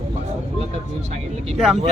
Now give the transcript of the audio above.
मुलाखत घेऊन सांगितलं की ते आमचे.